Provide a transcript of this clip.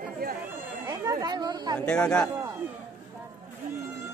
भन्ते काका।